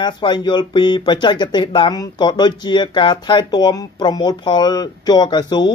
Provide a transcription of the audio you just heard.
ស្វែងយល់ពីបច្ចេកទេសដាំក៏ដូចជាការថែទាំប្រមូលផលជ័រកៅស៊ូ។